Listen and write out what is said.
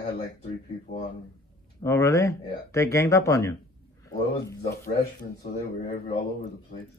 I had like 3 people on me. Oh, really? Yeah. They ganged up on you? Well, it was the freshmen, so they were all over the place.